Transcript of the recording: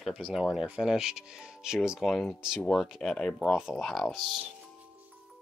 Script is nowhere near finished. She was going to work at a brothel house.